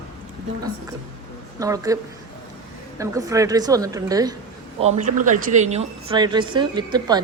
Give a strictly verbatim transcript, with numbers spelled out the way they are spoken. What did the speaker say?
നമ്മൾക്ക് നമുക്ക് fried rice വന്നിട്ടുണ്ട്. ഓംലെറ്റ് നമ്മൾ കഴിച്ചു കഴിഞ്ഞു. Fried rice with.